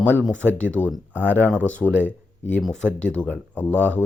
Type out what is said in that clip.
മൽ മുഫദ്ദിദൂൻ, ആരാണ് റസൂലെ ഈ മുഫദ്ദിദുകൾ? അള്ളാഹു.